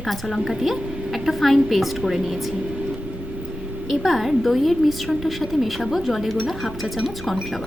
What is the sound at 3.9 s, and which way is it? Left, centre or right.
Speech, centre.